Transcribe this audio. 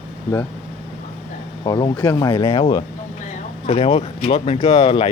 เหรอ ขอลงเครื่องใหม่แล้วเหรอ ลงแล้ว แสดงว่ารถมันก็ไหล